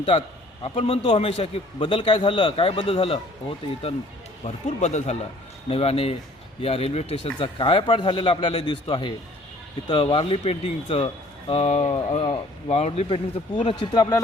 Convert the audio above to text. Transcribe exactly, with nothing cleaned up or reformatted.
म्हणतात, आपण म्हणतो हमेशा की बदल काय झालं, काय बदल झालं? हो, तर इथं भरपूर बदल झाला. नव्याने या रेल्वे स्टेशनचा कायापालट झालेला आपल्याला दिसतो आहे. इथं वारली पेंटिंगचं अ, अ, वारली पेंटिंगचं पूर्ण चित्र आपल्याला.